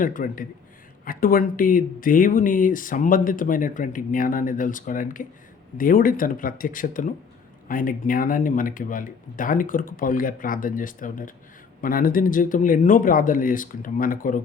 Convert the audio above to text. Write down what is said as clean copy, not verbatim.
అటువంటిది. అటువంటి దేవుని సంబంధితమైనటువంటి జ్ఞానాన్ని తెలుసుకోవడానికి దేవుడి తన ప్రత్యక్షతను, ఆయన జ్ఞానాన్ని మనకివ్వాలి. దాని కొరకు పౌలు గారు ప్రార్థన చేస్తూ ఉన్నారు. మన అనుదిన జీవితంలో ఎన్నో ప్రార్థనలు చేసుకుంటాం మన కొరకు.